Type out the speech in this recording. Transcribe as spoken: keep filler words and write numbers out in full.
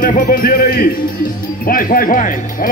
Leva a bandeira aí. Vai, vai, vai.